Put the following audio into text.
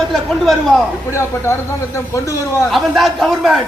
கொண்டு வருவான். இப்படியாப்பட்ட அரசாங்கத்தை கொண்டு வருவான். அவன் தான் கவர்மெண்ட்.